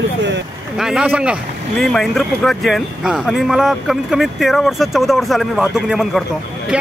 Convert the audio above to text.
काय नाव सांगा. मी महेंद्र पुखराज जैन. आणि मला कमीत कमी 13 वर्ष 14 वर्ष झाले मी वाहतूक नियमन करतो.